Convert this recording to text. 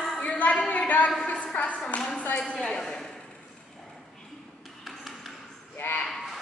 You're letting your dog crisscross from one side to the other. Yeah.